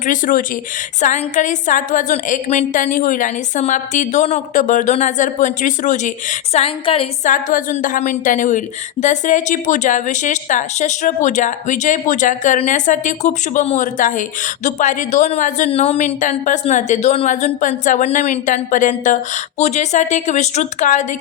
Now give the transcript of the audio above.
रोजी सायंकाळी 7 वाजून 1 मिनिटांनी होईल आणि समाप्ती 2 ऑक्टोबर 2025 रोजी सायंकाळी 7 वाजून 10 मिनिटांनी होईल. दसऱ्याची पूजा, विशेषतः शस्त्रपूजा, विजयपूजा करण्यासाठी खूप शुभ मुहूर्त आहे. दुपारी 2 वाजून 9 मिनिटांपासून ते 2 वाजून 55 मिनिटांपर्यंत पूजेसाठी एक विस्तृत काळ देखील.